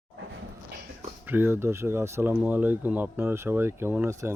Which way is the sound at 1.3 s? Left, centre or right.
Right.